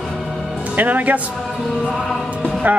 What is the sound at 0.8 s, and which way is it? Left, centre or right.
Speech, right.